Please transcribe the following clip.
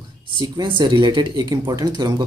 Sequence से related एक important theorem को।